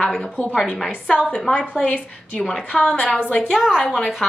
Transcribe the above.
Having a pool party myself at my place. Do you want to come? And I was like, yeah, I want to come.